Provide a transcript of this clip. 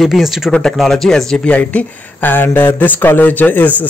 Institute of Technology, SJBIT, and this college is